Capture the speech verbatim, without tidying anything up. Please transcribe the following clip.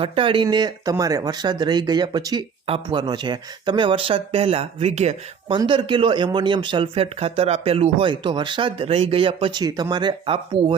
ઘટાડીને તમારે વરસાદ રહી ગયા પછી આપવાનો છે. તમે વરસાદ પહેલાં વીઘે પંદર kilo ammonium sulphate ખાતર આપેલું હોય તો વરસાદ રહી ગયા પછી તમારે આપવું હોય.